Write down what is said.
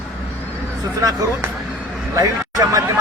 सूचना करू लाईव्हच्या माध्यमातून.